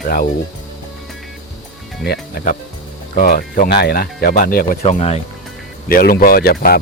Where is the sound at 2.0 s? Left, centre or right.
Left.